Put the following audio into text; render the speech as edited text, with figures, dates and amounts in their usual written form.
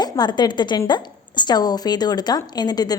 വറുത്തെടുത്തിട്ടുണ്ട്. Stove off ചെയ്ത് കൊടുക്കാം. എന്നിട്ടിത്